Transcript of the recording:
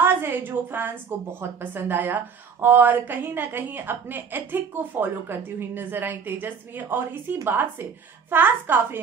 है जो फैंस को बहुत पसंद आया और कहीं ना कहीं अपने एथिक को फॉलो करती हुई नजर आई तेजस्वी, और इसी बात से फैंस काफी।